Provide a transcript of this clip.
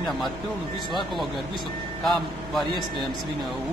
Ar pilnu visu ekoloģiju, ar visu, kā var iespējams viņa.